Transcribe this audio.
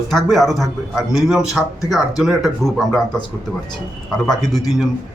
থাকবে, আরও থাকবে। আর মিনিমাম 7 থেকে 8 জনের একটা গ্রুপ আমরা আন্দাজ করতে পারছি। আরও বাকি 2-3 জন।